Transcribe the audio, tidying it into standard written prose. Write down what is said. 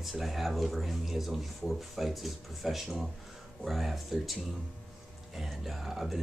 That I have over him. He has only 4 fights as a professional, where I have 13. And I've been